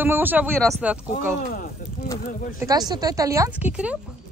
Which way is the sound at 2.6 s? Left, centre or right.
Centre.